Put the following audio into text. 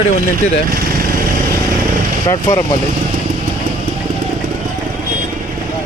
ಒಂದು ನಿಂತಿದೆ ಪ್ಲಾಟ್ಫಾರಮಲ್ಲಿ.